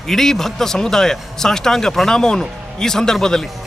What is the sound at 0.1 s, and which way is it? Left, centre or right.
A man's voice, centre.